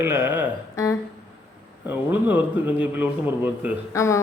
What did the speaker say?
இல்லை, உளுந்து வறுத்து கஞ்சி பிள்ளை, உளுத்தம் பருப்பு வறுத்து. ஆமாம்.